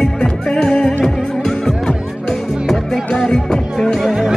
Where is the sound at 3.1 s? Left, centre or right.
Centre.